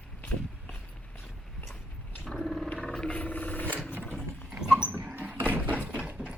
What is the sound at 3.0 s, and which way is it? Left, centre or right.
Vehicle, left.